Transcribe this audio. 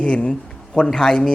เห็นคนไทยมี